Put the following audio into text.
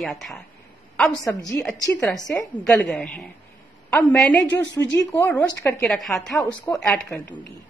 था। अब सब्जी अच्छी तरह से गल गए हैं। अब मैंने जो सूजी को रोस्ट करके रखा था उसको ऐड कर दूंगी।